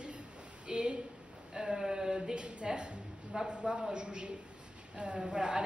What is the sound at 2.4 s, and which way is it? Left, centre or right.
A woman's voice, right.